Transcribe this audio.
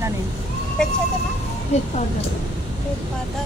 Petsa ito na? Pet powder. Pet powder.